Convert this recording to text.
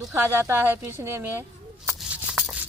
दुखा जाता है पीसने में।